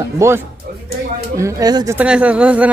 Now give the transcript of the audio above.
Vos, esas que están, esas rosas están.